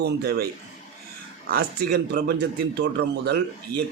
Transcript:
தேவை. ஆஸ்திகன் பிரபஞ்சத்தின் தோற்றம் முதல்.